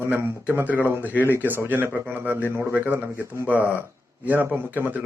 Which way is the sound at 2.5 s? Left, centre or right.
Right.